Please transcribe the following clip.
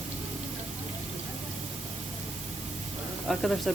Arkadaşlar.